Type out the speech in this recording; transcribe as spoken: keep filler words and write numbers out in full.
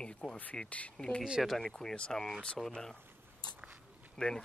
Ingekuwa fiti. Ningeishia hata nikunywe some soda. Then.